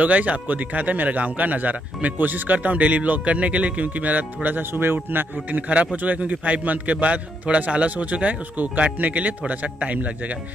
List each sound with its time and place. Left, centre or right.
0.0 s a man's voice: right